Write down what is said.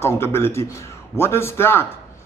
Accountability. What is that?